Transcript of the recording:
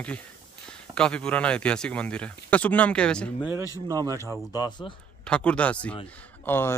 काफी पुराना ऐतिहासिक मंदिर है। शुभ नाम क्या है वैसे? मेरा शुभ नाम है ठाकुर दास। ठाकुर दास जी। और।